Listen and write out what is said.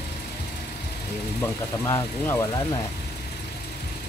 Yung ibang kasamahan ko nga, wala na.